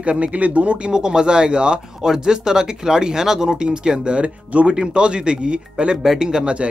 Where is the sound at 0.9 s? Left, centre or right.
Centre.